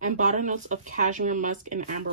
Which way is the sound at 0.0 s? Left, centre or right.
Right.